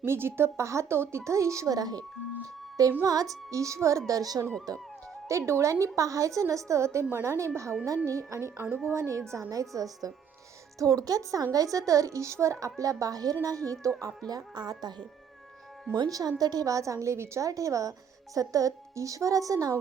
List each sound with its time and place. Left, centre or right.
0.0 s speech: right
3.0 s a woman's voice: right
5.3 s a woman's voice: right
5.8 s a woman's voice: right
14.3 s speech: right
16.0 s a woman's voice: right